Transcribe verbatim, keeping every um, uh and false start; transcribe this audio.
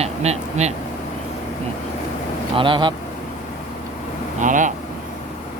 เนี่ยเนี่ย เอาแล้วครับ เอาแล้ว